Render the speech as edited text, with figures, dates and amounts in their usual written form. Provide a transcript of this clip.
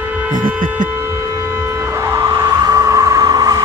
(no speech)